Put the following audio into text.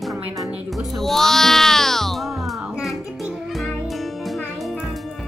Permainannya juga seru banget. Wow. Nanti pingin main permainannya.